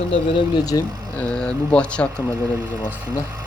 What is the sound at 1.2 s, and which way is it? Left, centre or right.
Speech, centre.